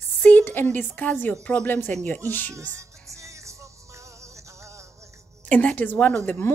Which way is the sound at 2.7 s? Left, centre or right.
Right.